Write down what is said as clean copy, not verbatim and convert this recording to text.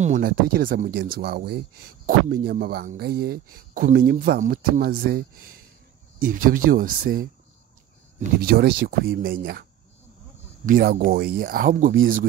Umuntu atekereza mugenzi wawe, kumenya amabanga ye, kumenya imvamutima ze, ibyo byose ntibyoroshye kubimenya, biragoye, ahubwo bizwi.